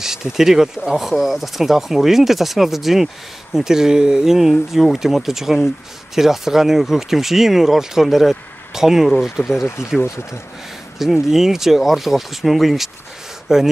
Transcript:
Шүү дээ. Тэрийг бол авах засгийн авах мөр. Ер нь тэр засгийн газар энэ юу гэдэг юм одоо жоохон тэр асаргааны хөөхт юм шиг ийм юм орлохоор арай том юм орлол арай илүү болоо та. Тэр нь ингэж орлого олох мөнгө ингэж.